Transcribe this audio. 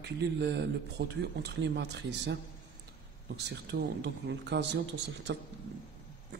Calculer le produit entre les matrices. Donc surtout, donc l'occasion توصل حتى.